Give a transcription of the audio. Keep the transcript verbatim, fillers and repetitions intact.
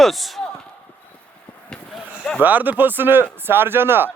Verdi pasını Sercan'a.